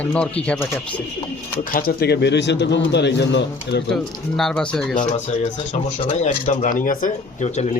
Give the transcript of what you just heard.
নর কি খেপা খেপছে। তো খাঁচার থেকে বের হইছে তো কবুতর, এই জন্য এরকম নার্ভাস হয়ে গেছে। নার্ভাস হয়ে গেছে। সমস্যা নাই, একদম রানিং আছে, কেউ চাইলে।